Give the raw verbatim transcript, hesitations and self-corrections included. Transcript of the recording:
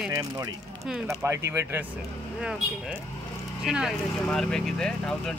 Same ನೋಡಿ, ಎಲ್ಲ party wear dress. Okay. ಮಾರ್ಬೇಕಿದೆ thousand.